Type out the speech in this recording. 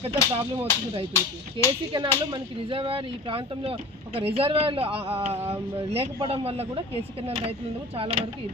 పెద్ద ప్రాబ్లం అవుతుంది రైతులకి. కేసీ కెనాల్ మనకి రిజర్వాయర్ ఈ ప్రాంతంలో ఒక రిజర్వాయర్ లేకపోవడం వల్ల కూడా కేసీ కెనాల్ రైతులు చాలా వరకు.